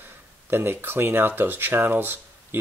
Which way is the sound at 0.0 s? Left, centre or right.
Right.